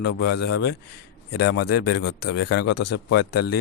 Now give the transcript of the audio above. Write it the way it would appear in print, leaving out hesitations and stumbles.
90,000 হবে, এটা আমাদের বের করতে হবে। এখানে কত আছে? 45।